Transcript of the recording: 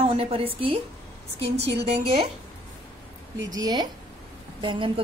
होने पर इसकी स्किन छील देंगे। लीजिए बैंगन को।